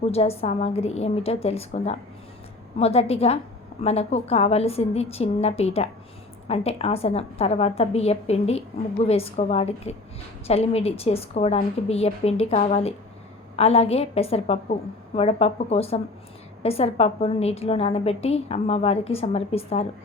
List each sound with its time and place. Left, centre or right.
0.0 s a woman's voice: left